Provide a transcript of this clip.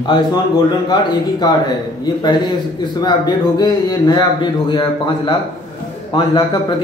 Ayushman golden card एक ही card है, ये पहले इस समय अपडेट हो गए, ये नया अपडेट हो गया है 5 लाख का प्रति।